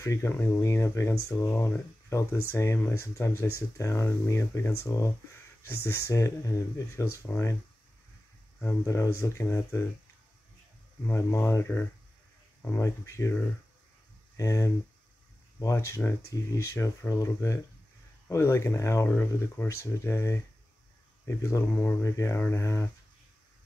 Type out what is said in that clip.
Frequently lean up against the wall, and it felt the same. Sometimes I sit down and lean up against the wall just to sit, and it feels fine. But I was looking at my monitor on my computer and watching a TV show for a little bit, probably like an hour over the course of a day, maybe a little more, maybe an hour and a half.